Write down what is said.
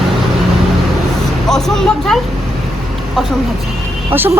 অসম্ভব ঝাল, অসম্ভব ঝাল। অসম্ভব।